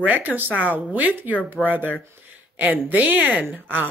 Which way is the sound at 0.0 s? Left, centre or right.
Right.